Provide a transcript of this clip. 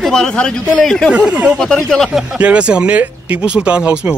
तुम्हारे सारे जूते ले गए, वो पता नहीं चला। यार वैसे हमने टीपू सुल्तान हाउस में।